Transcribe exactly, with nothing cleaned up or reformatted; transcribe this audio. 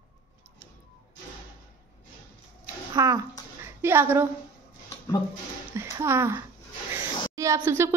हाँ ये आ करो। हाँ ये आप सबसे।